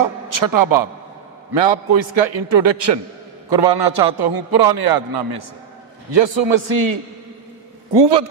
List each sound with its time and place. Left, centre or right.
0.0 s a man's voice: right
1.5 s a man's voice: right
3.4 s a man's voice: right
6.1 s a man's voice: right
8.0 s a man's voice: right